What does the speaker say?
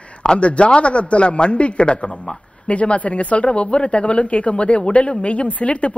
அந்த ஜாதகத்துல மண்டி கிடக்கணும்மா. நிஜமா சார், நீங்க சொல்ற ஒவ்வொரு தகவலும் கேட்கும் போதே உடலும் மெய்யும் சிலிர்த்து.